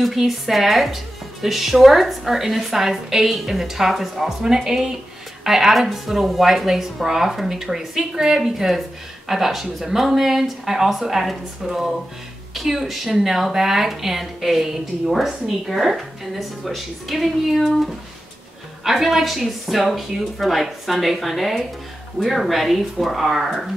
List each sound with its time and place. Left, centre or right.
0.0 s speech: centre